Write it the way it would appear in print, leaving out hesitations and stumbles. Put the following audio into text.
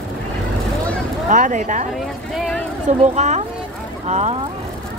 Ah, dayta? Parehas din. Subo ka? Ah.